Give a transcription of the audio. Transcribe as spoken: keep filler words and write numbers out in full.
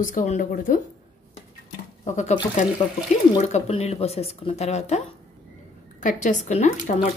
లూజ్గా ఉండకూడదు. ఒక కప్పు కందిపప్పుకి మూడు కప్పులు నీళ్లు పోసేసుకున్న తర్వాత కట్ చేసుకున్న టమోటా.